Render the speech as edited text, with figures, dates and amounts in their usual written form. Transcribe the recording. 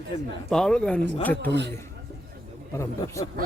빨간 우체통이 아름답습니다.